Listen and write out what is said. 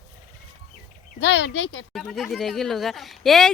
যাই দেখে। দিদিরা গেল গা। এই।